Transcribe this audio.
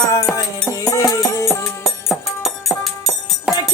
রে।